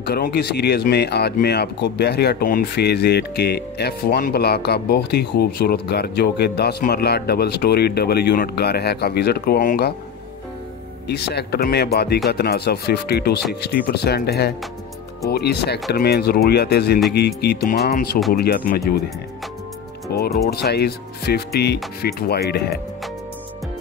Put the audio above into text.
घरों की सीरीज़ में आज मैं आपको बहरिया टाउन फेज़ 8 के F1 block का बहुत ही खूबसूरत घर जो कि 10 मरला double storey double unit घर है का विज़िट करवाऊंगा। इस सेक्टर में आबादी का तनासब 50 to 60% है और इस सेक्टर में ज़रूरियात ज़िंदगी की तमाम सहूलियात मौजूद हैं और road size 50 feet wide है।